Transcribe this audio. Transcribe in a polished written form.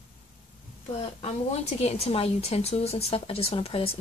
But I'm going to get into my utensils and stuff. I just want to pour this in.